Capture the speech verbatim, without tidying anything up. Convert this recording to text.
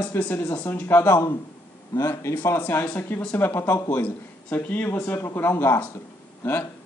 Especialização de cada um, né? Ele fala assim: ah, isso aqui você vai para tal coisa, isso aqui você vai procurar um gastro, né?